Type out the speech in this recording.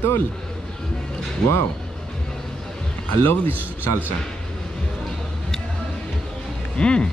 All. Wow. I love this salsa.